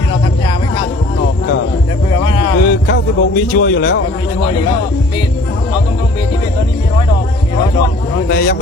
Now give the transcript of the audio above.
เราทำยาไว้96ดอก ครับ แต่เผื่อว่า คือ96มีชัวร์อยู่แล้ว มีชัวร์อยู่แล้ว เบสเอาตรงๆเบสที่เบสตอนนี้มี100 ดอก มี100 ดอก แต่ยัง